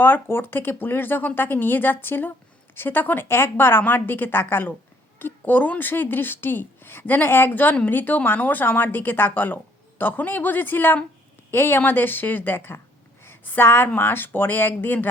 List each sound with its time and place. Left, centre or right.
0.0 s speech: left